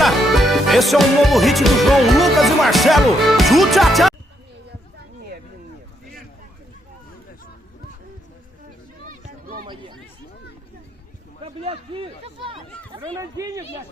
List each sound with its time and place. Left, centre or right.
0.0 s music: centre
9.0 s run: right
9.6 s chatter: centre
11.6 s chatter: right